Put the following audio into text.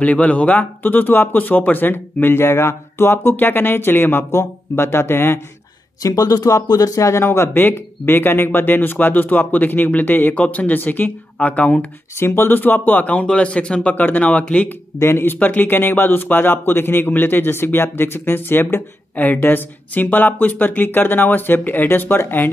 Available होगा तो दोस्तों आपको 100% मिल जाएगा। तो आपको क्या करना है चलिए हम आपको बताते हैं। सिंपल दोस्तों आपको उधर से आ जाना होगा बैक। बैक आने के बाद then उसके बाद दोस्तों आपको देखने को मिलते हैं एक ऑप्शन जैसे कि अकाउंट। सिंपल दोस्तों आपको अकाउंट वाला सेक्शन पर कर देना होगा क्लिक। Then इस पर क्लिक करने के बाद उसके बाद आपको देखने को मिलते हैं जैसे कि आप देख सकते हैं saved address. Simple आपको इस पर क्लिक कर देना होगा सेव्ड एड्रेस पर। एंड।